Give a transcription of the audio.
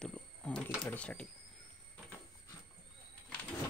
നമുക്ക് ഈ പരിപാടി സ്റ്റാർട്ട് ചെയ്യാം.